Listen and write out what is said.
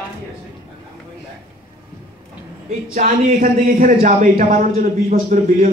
এই চা নিয়ে এখান থেকে এখানে যাবে, এটা বানানোর জন্য 20 বছর ধরে বিলিয়ন।